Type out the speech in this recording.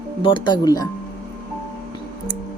ভর্তাগুলা।